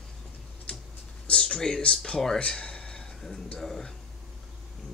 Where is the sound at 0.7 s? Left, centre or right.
Left.